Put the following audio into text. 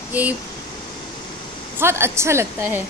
यही बहुत अच्छा लगता है।